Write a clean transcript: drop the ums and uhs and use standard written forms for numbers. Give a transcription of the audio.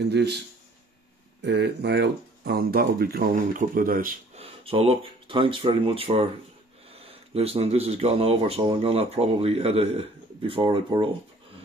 In this nail, and that'll be gone in a couple of days. So look, thanks very much for listening. This has gone over, so I'm gonna probably edit it before I put it up.